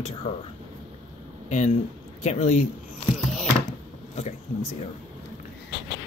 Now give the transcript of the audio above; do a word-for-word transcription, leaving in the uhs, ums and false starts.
To her. And can't really... Okay, let me see here.